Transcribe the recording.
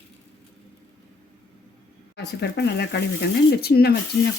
பாசிப்பருப்பை நல்லா கழுவிட்டோங்க. இந்த சின்ன சின்ன.